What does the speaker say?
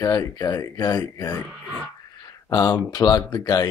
Gate, gate, gate, gate. Unplug the gate.